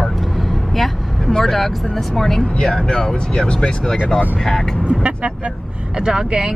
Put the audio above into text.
Yeah, more dogs than this morning. Yeah, no, it was basically like a dog pack. A dog gang.